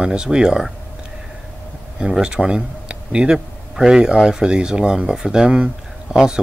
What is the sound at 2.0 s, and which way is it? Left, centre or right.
A man's voice, centre.